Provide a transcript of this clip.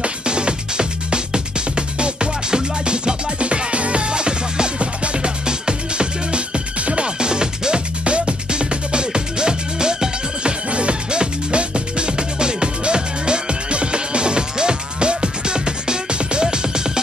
More fire, light it up, light it up, light it up, light it up, light it up. Come on. Hey, hey, feel it in your body. Hey, hey, come and shake your body. Hey, hey, feel it in your body. Hey, hey, come and shake your body. Hey, hey, stand, stand, hey.